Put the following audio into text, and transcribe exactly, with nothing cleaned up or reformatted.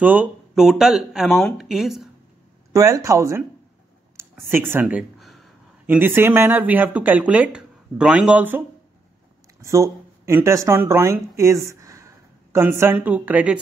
So total amount is twelve thousand six hundred. In the same manner, we have to calculate drawing also. So interest on drawing is concerned to credit.